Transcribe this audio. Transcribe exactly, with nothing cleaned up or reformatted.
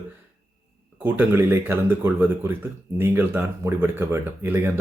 கூட்டங்களிலே கலந்து கொள்வது குறித்து நீங்கள் தான் முடிவெடுக்க வேண்டும். இல்லை.